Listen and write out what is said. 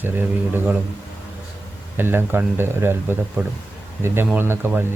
ചെറിയ വീടുകളും എല്ലാം കണ്ട് ഒരു അത്ഭുതപ്പെടും. ഇതിന്റെ മുകളിൽ നിന്നൊക്കെ വലിയ.